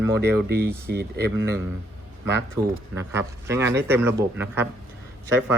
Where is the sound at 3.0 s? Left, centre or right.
Centre.